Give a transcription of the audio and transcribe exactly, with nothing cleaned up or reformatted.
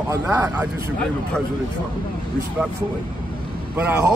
On that, I disagree with President Trump, respectfully. But I hope.